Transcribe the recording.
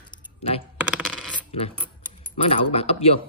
Đây nè, bắt đầu các bạn úp vô.